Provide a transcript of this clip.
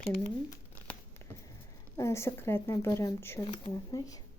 Преміум. Секретне беремо червоний.